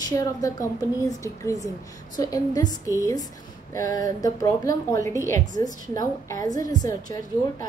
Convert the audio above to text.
Share of the company is decreasing. So in this case, the problem already exists. Now as a researcher, your